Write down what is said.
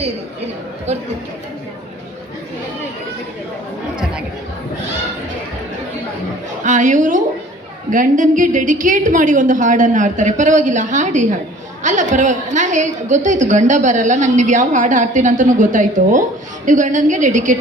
ಇರಿ, ಇರಿ, ಕೊಡ್ತೀನಿ. ಚೆನ್ನಾಗಿದೆ. ಇವರು ಗಂಡನ್ಗೆ ಡೆಡಿಕೇಟ್ ಮಾಡಿ ಒಂದು ಹಾಡನ್ನು ಹಾಡ್ತಾರೆ. ಪರವಾಗಿಲ್ಲ, ಹಾಡಿ, ಹಾಡಿ. ಅಲ್ಲ, ಪರವಾಗಿಲ್ಲ. ನಾ ಹೇಳಿ ಗೊತ್ತಾಯ್ತು, ಗಂಡ ಬರಲ್ಲ. ನಂಗೆ ನೀವು ಯಾವ ಹಾಡು ಹಾಡ್ತೀರಂತನೂ ಗೊತ್ತಾಯ್ತು. ನೀವು ಗಂಡನ್ಗೆ ಡೆಡಿಕೇಟ್.